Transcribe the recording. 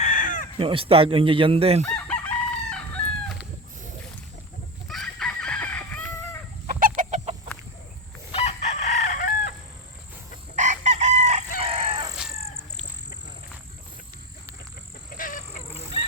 Yung stag andiyan dyan din.